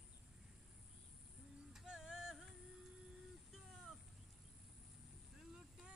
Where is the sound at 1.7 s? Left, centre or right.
Centre.